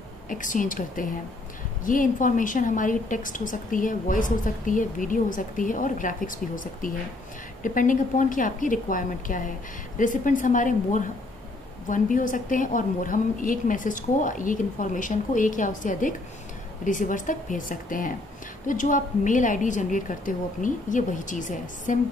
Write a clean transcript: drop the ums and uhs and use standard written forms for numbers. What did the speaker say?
Exchange करते हैं। ये इंफॉर्मेशन हमारी टेक्स्ट हो सकती है, वॉइस हो सकती है, वीडियो हो सकती है और ग्राफिक्स भी हो सकती है, डिपेंडिंग अपॉन कि आपकी रिक्वायरमेंट क्या है। रेसिपेंट्स हमारे मोर वन भी हो सकते हैं और मोर, हम एक मैसेज को, एक इन्फॉर्मेशन को एक या उससे अधिक रिसीवर्स तक भेज सकते हैं। तो जो आप mail ID generate करते हो अपनी, ये वही चीज़ है।